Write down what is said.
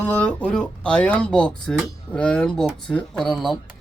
ഒരു iron box ഒരെണ്ണം.